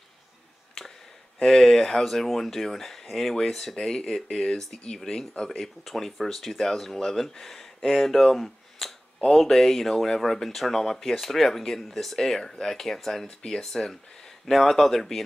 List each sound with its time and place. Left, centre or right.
1.4 s speech: centre
5.6 s speech: centre